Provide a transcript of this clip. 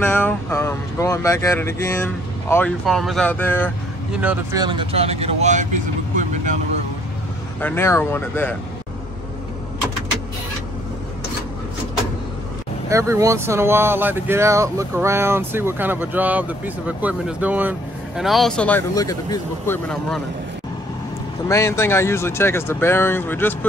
Now, going back at it again. All you farmers out there, you know the feeling of trying to get a wide piece of equipment down the road. A narrow one at that. Every once in a while, I like to get out, look around, see what kind of a job the piece of equipment is doing. And I also like to look at the piece of equipment I'm running. The main thing I usually check is the bearings. We just put